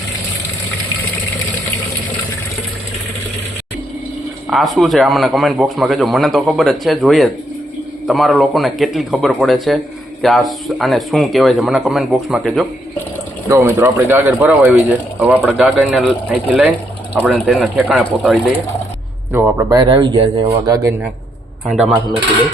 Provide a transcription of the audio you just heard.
આ શું છે આ મને કમેન્ટ બોક્સમાં કહેજો. મને તો ખબર જ છે, જોઈએ તમારા લોકોને કેટલી ખબર પડે છે કે આને શું કહેવાય છે, મને કમેન્ટ બોક્સમાં કહેજો. જો મિત્રો, આપણે ગાગર ભરાવા આવી છે. હવે આપણે ગાગરને અહીંથી લઈને આપણે તેને ઠેકાણે પહોંચાડી દઈએ. જો આપણે બહાર આવી ગયા છે, હવે ગાગરને હાંડામાંથી મૂકી દઈએ.